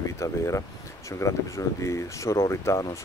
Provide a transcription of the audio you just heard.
vita vera, c'è un grande bisogno di sororità, non